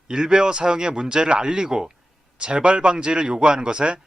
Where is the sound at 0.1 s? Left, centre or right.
Centre.